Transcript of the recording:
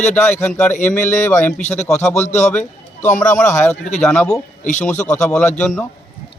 যেটা এখানকার এমএলএ বা এমপির সাথে কথা বলতে হবে। তো আমরা হায়ার অথরিটিকে জানাবো এই সমস্ত কথা বলার জন্য।